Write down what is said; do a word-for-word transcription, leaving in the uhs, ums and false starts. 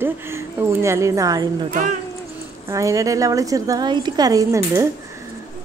ഊഞ്ഞാലിരുന്ന് ആടുന്നുണ്ട് കേട്ടോ. അതിനിടയിൽ അവൾ ചെറുതായിട്ട് കരയുന്നുണ്ട്.